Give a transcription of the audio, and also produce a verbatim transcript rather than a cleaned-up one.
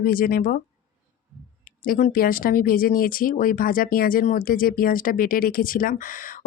ভেজে নেব। দেখুন, পেঁয়াজটা আমি ভেজে নিয়েছি। ওই ভাজা পেঁয়াজের মধ্যে যে পেঁয়াজটা বেটে রেখেছিলাম।